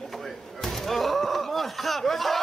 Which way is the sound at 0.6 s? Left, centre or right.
Centre.